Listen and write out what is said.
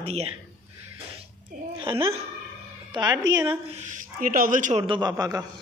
दिया है ना, उतार दिया ना। ये टॉवल छोड़ दो पापा का।